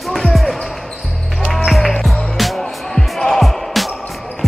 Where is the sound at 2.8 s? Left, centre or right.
Centre.